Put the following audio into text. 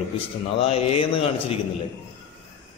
Piston അതാ A എന്ന് കാണിച്ചിരിക്കുന്നില്ലേ?